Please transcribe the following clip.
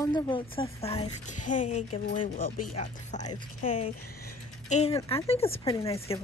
On the road to 5K, giveaway will be at 5K. And I think it's a pretty nice giveaway.